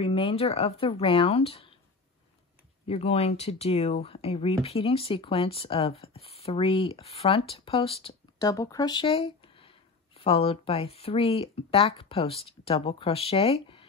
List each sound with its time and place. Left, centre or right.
0.0 s speech: centre
2.9 s speech: left